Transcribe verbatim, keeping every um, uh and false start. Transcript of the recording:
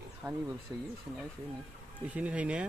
सानैबो सोयो, सोनाया एसे एनै। एसे एनै थायो ने?